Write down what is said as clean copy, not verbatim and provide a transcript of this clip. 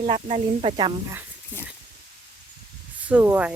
รับนารินประจำค่ะ เนี่ย สวย